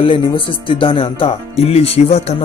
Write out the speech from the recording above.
ನಿವಸಿಸುತ್ತಿದ್ದಾನೆ ಅಂತ. ಇಲ್ಲಿ ಶಿವ ತನ್ನ